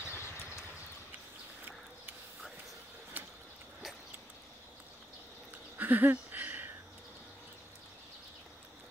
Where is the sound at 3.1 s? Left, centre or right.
Right.